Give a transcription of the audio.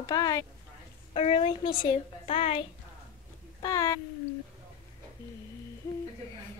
Bye. Oh, really? Me too. Bye. Bye.